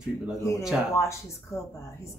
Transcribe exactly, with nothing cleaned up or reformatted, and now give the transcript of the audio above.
He Treat me like I'm a child. didn't wash his cup out. His